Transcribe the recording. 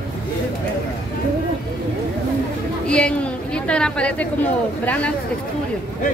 Y en Instagram aparece como Branham Studio.